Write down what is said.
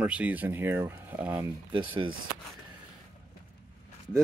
Season here. This is